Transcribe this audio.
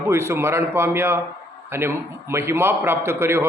પ્રભુ ઈસુ મરણ પામ્યા અને મહિમા પ્રાપ્ત કર્યો.